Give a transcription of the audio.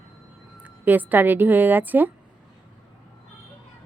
পেস্টটা রেডি হয়ে গেছে।